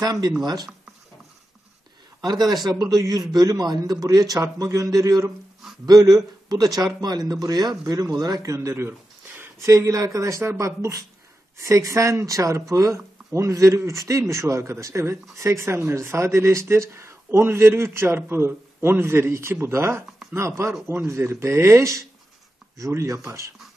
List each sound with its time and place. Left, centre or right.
0.0 s a man's voice: right
2.2 s a man's voice: right
9.7 s a man's voice: right